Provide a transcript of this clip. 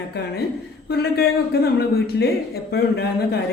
സ്നാക്കാണ്. ഉരുളക്കിഴങ്ങൊക്കെ നമ്മൾ വീട്ടിൽ എപ്പോഴും ഉണ്ടാകുന്ന.